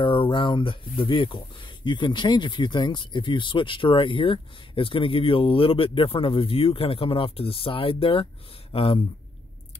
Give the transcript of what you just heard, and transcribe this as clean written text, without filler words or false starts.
Are around the vehicle. You can change a few things. If you switch to right here, it's going to give you a little bit different of a view, kind of coming off to the side there.